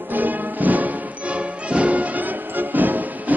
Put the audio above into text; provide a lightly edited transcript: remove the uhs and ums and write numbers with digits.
(no speech)